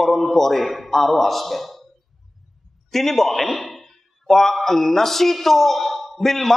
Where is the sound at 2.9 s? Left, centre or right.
Centre.